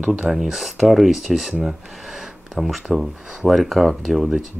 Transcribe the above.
Тут они старые, естественно, потому что в ларьках, где вот эти